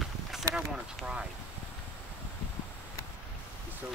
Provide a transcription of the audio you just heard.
I said I want to try. He's so